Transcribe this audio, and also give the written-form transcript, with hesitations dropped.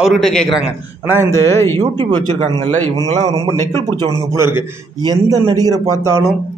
அவர்கிட்ட கேட்குறாங்க, ஆனால் இந்த யூடியூப் வச்சுருக்காங்கல்ல இவங்கெல்லாம் ரொம்ப நெக்கல் பிடிச்சவனுங்க போல இருக்குது, எந்த நடிகரை பார்த்தாலும்.